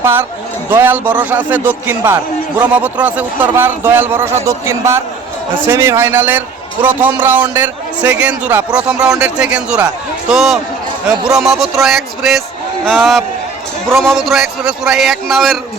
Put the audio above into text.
পার, দয়াল ভরসা আছে দক্ষিণ পার, ব্রহ্মপুত্র আছে উত্তর পার, দয়াল ভরসা দক্ষিণ পার। সেমিফাইনালের প্রথম রাউন্ডের সেকেন্ড জোড়া, প্রথম রাউন্ডের সেকেন্ড জোড়া। তো ব্রহ্মপুত্র এক্সপ্রেস পুরো এক নাওয়ের।